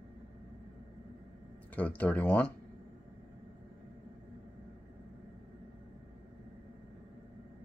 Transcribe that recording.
Code 31.